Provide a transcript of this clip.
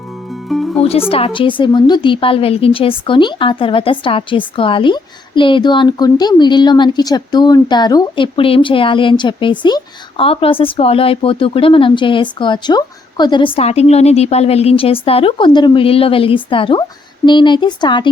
పూజ start చేసే ముందు దీపాలు వెలిగించేసుకొని ఆ తర్వాత స్టార్ట్ చేసుకోవాలి. లేదు అనుకుంటే మిడిల్లో మనకి చెప్తూ ఉంటారు ఎప్పుడు ఏం చేయాలి అని చెప్పేసి, ఆ ప్రాసెస్ ఫాలో అయిపోతూ కూడా మనం చేసుకోవచ్చు. కొందరు స్టార్టింగ్లోనే దీపాలు వెలిగించేస్తారు, కొందరు మిడిల్లో వెలిగిస్తారు. నేనైతే స్టార్టింగ్.